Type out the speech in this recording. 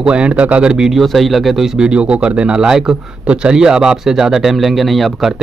को एंड तक। अगर वीडियो सही लगे तो इस वीडियो को कर देना लाइक। तो चलिए अब आपसे ज़्यादा टाइम लेंगे नहीं, अब करते।